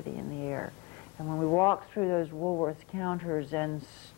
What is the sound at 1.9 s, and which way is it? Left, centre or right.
A woman's voice, left.